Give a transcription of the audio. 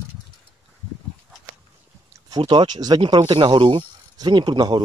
Furt toč, zvedni proutek nahoru, zvedni prut nahoru.